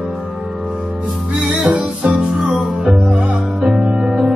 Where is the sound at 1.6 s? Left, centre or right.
Right.